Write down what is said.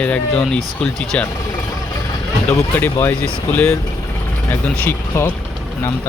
একজন school teacher, ডবককাটি boys স্কুলের একজন শিক্ষক, নাম।